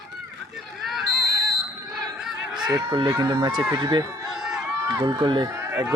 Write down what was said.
Save করলে কিন্তু ম্যাচে ফিরবে, গোল করলে এক।